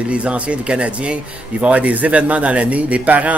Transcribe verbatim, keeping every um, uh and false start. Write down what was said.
Les anciens des Canadiens. Il va y avoir des événements dans l'année. Les parents.